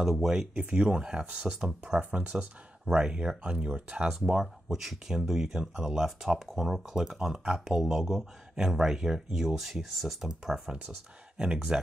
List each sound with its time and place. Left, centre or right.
0.0 s speech: centre
2.0 s speech: right
4.1 s speech: centre